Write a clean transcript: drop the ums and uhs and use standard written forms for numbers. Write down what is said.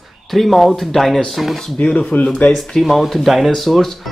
Three mouth dinosaurs, beautiful look guys, three mouth dinosaurs.